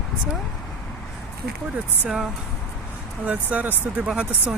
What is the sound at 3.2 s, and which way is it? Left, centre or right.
Speech, centre.